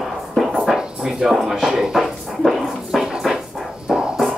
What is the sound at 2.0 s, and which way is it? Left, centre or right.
Dog, centre.